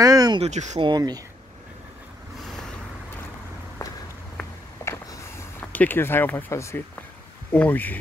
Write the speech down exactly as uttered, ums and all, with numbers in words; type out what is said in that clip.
De fome. O que que Israel vai fazer hoje?